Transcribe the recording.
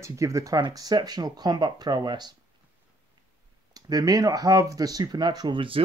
To give the clan exceptional combat prowess. They may not have the supernatural resilience.